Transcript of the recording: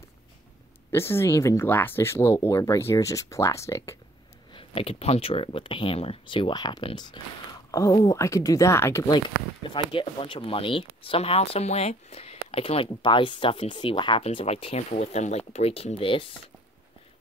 This isn't even glass. This little orb right here is just plastic. I could puncture it with a hammer, see what happens. Oh, I could do that. I could, like, if I get a bunch of money somehow, some way, I can, like, buy stuff and see what happens if I tamper with them, like breaking this.